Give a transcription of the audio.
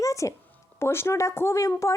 আছে, প্রশ্নটা খুব ইম্পর্টেন্ট।